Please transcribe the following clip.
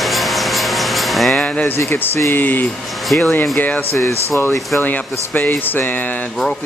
And as you can see, helium gas is slowly filling up the space, and we're opening